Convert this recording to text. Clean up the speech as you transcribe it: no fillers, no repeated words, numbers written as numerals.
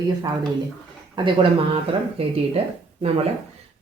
സാധനമില്ലേ, അതിൽ കൂടെ മാത്രം കയറ്റിയിട്ട് നമ്മൾ.